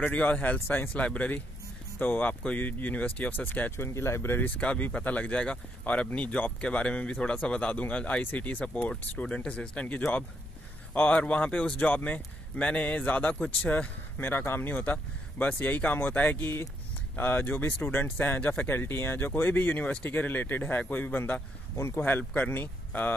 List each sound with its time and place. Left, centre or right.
0.0 s a man's voice: left
3.7 s speech: left
4.4 s a man's voice: left
21.7 s a man's voice: left